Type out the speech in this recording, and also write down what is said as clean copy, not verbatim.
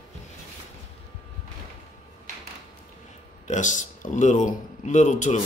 That's a little to the